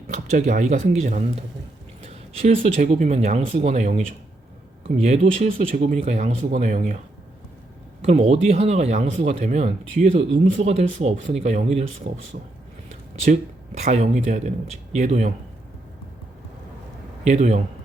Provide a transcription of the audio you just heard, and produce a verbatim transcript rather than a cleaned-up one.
갑자기 i가 생기진 않는다고. 실수 제곱이면 양수거나 영이죠. 그럼 얘도 실수 제곱이니까 양수거나 영이야. 그럼 어디 하나가 양수가 되면 뒤에서 음수가 될 수가 없으니까 영이 될 수가 없어. 즉 다 영이 돼야 되는 거지. 얘도 영, 얘도 영.